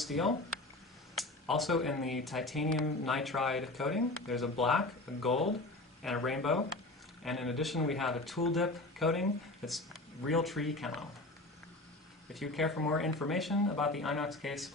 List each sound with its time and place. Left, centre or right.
0.0 s speech: centre
12.4 s speech: centre